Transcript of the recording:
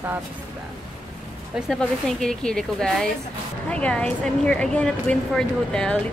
Tops. Pawis na pawis na yung kilikili ko, guys. Hi guys! I'm here again at Winford Hotel.